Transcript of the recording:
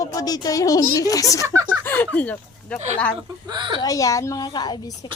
Po dito yung Gcash ko. Joke, joke lang. So, ayan, mga kaabis.